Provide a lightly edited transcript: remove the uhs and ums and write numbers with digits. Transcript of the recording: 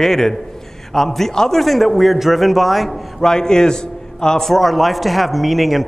Created. The other thing that we are driven by, right, is for our life to have meaning and